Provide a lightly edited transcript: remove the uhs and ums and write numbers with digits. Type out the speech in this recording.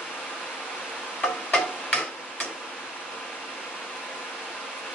(no speech)